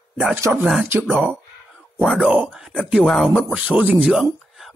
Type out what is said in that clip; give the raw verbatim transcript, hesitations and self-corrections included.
đã chót ra trước đó. Qua đó đã tiêu hao mất một số dinh dưỡng.